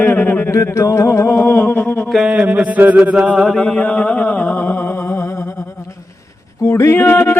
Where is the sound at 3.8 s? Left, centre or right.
Left.